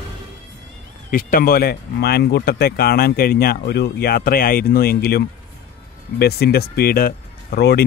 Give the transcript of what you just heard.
ഇഷ്ടം പോലെ മാൻകൂട്ടത്തെ കാണാൻ കഴിഞ്ഞ ഒരു യാത്രയായിരുന്നു എങ്കിലും ബസ്സിന്റെ സ്പീഡ്, റോഡിന്റെ